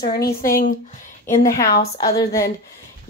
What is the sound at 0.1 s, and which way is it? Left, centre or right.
Speech, left.